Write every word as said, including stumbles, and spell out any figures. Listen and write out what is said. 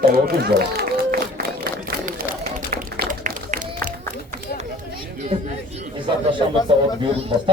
Zostało dużo. I zapraszamy po odbiór.